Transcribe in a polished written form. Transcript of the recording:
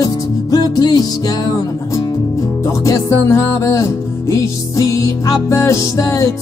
Wirklich gern. Doch gestern habe ich sie abbestellt.